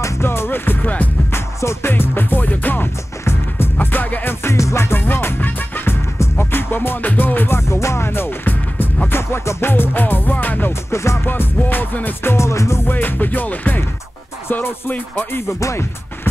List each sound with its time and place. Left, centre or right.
0.0 s music: left
1.3 s music: left
4.6 s music: left
4.9 s music: left
7.5 s music: left
10.9 s music: left
11.2 s music: left
12.9 s music: left